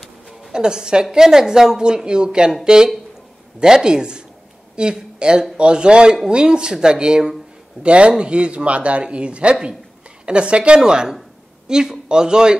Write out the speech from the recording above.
And the second example you can take, that is, if Ajoy wins the game, then his mother is happy. And the second one, if Ajoy